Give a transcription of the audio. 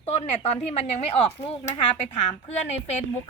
ต้นเนี่ยตอนที่มันยังไม่ออกลูกนะคะ ไปถามเพื่อนใน Facebook